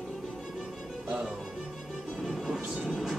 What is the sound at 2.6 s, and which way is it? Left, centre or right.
Vehicle, centre.